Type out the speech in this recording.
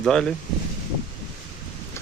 Далі.